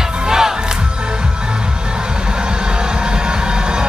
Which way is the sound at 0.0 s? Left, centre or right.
Centre.